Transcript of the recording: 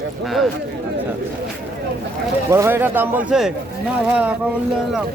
হ্যাঁ, আচ্ছা আচ্ছা। বড় ভাই, এটার দাম বলছে? না ভাই, এখন বললে।